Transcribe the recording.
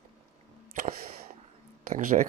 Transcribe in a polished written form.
Także.